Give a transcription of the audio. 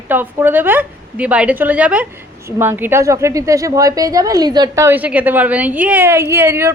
Of করে দেবে, দিয়ে বাইরে চলে যাবে। মাংকিটাও চকলেট নিতে এসে ভয় পেয়ে যাবে, লিজার্ডটাও এসে খেতে পারবে না। ইয়ে ইয়ে।